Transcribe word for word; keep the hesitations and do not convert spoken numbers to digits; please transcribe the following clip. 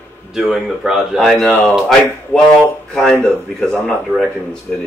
Doing the project. I know. I well, kind of, because I'm not directing this video.